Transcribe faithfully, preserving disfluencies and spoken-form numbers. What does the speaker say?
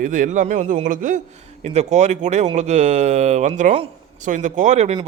இது எல்லாமே வந்து உங்களுக்கு இந்த குவாரி கூட உங்களுக்கு வந்துடும். ஸோ இந்த குவாரி அப்படின்னு.